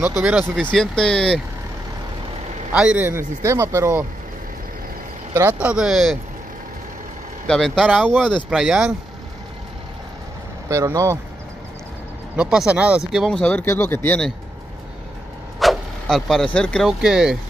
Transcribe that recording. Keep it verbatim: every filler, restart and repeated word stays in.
No tuviera suficiente aire en el sistema, pero trata de, de aventar agua, de sprayar, pero no, no pasa nada. Así que vamos a ver qué es lo que tiene. Al parecer creo que